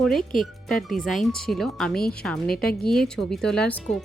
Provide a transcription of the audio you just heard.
করে কেকটার ডিজাইন ছিল। আমি সামনেটা গিয়ে ছবি তোলার স্কোপ।